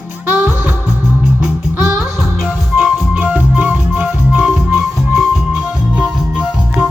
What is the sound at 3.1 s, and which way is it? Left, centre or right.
Music, right.